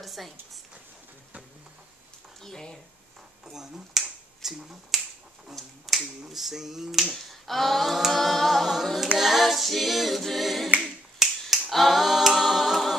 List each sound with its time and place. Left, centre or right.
0.0 s a sound: centre
2.4 s speech: centre
3.5 s finger snapping: centre
5.5 s speech: centre
8.8 s a capella: centre
11.1 s finger snapping: centre
11.7 s a capella: centre